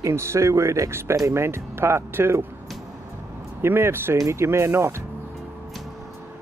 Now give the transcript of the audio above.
In seaweed experiment part 2. You may have seen it, you may not.